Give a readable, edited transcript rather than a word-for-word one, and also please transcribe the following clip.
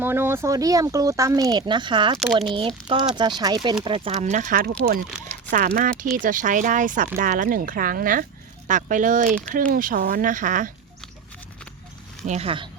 โมโนโซเดียมกลูตาเมตนะคะ ตัวนี้ก็จะใช้เป็นประจำนะคะ ทุกคนสามารถที่จะใช้ได้สัปดาห์ละ1ครั้งนะ ตักไปเลยครึ่งช้อนนะคะ เนี่ยค่ะ